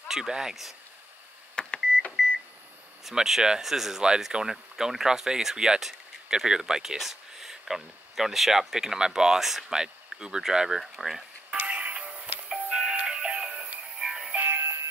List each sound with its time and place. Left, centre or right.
0.1 s speech: centre
1.5 s microwave oven: centre
3.1 s speech: centre
11.5 s music: right
14.0 s music: centre
14.3 s music: right